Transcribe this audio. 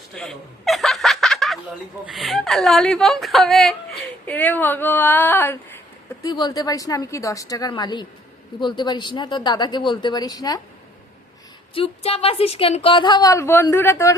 Lollipop খাবে। রে ভগবান, তুই বলতে পারিস না আমি কি 10 টাকার মালিক? তুই বলতে পারিস না? তোর দাদাকে বলতে পারিস না? চুপচাপ আছিস কেন? কথা বল, বন্ধুরা তোর।